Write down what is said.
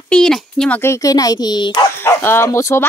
Pi này, nhưng mà cây cây này thì một số bác.